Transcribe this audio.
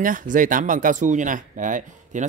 Nhá, dây tắm bằng cao su như này. Đấy, thì nó.